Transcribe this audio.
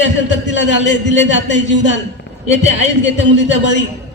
असेल तर तिला दिले जात नाही जीवदान. येथे आईच घेते मुलीचा बळी.